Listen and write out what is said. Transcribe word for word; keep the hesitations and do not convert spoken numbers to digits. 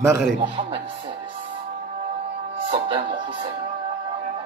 مغرب. محمد السادس، صدام حسين.